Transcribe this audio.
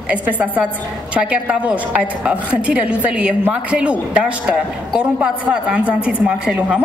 Այսպես ասած, չակերտավոր այդ խնդիրը լուծելու եւ մաքրելու դաշտը կոռումպացված անձանցից մաքրելու համար։